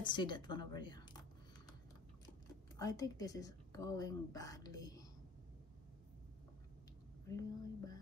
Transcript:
Let's see that one over here. I think this is going badly. Really bad.